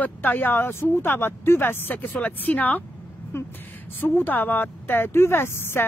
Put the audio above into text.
Võtta ja suudavad tüvesse, kes oled sina, suudavad tüvesse.